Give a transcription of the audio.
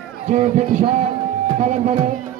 جي ڀٽ شاهه قلندر.